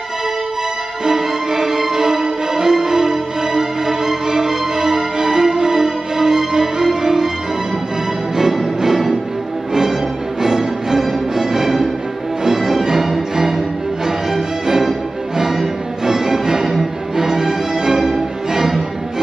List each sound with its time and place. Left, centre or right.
1.0 s music: centre
8.4 s music: centre
10.4 s music: centre